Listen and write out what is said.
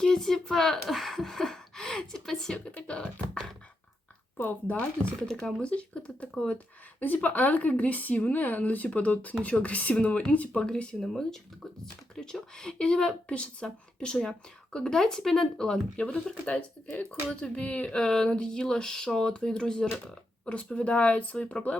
Типа, чека такая вот. Поп, да, тут типа такая музычка, тут такая вот, ну, типа, она такая агрессивная, ну, типа, тут ничего агрессивного, ну, типа, агрессивная музычка, такой, типа, кричу, и, типа, пишется, пишу я, когда тебе надо, ладно, я буду прокидати, окей, коли тобі надоїло, що твої друзі розповідають свої проблеми,